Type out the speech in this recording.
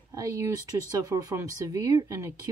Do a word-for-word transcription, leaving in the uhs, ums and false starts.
I used to suffer from severe and acute.